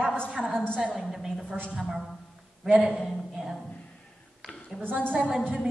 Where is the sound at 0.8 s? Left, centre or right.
Centre.